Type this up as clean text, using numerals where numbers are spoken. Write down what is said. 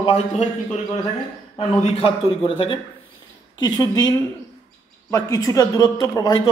প্রবাহিত হয়ে কী তৈরি করে থাকে না নদী খাত তৈরি করে থাকে। কিছুদিন বা কিছুটা দূরত্ব প্রবাহিত।